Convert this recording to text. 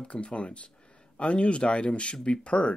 Components. Unused items should be purged.